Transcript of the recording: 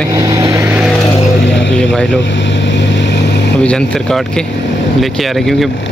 और यहाँ पे ये भाई लोग अभी जंतर काट के लेके आ रहे हैं, क्योंकि।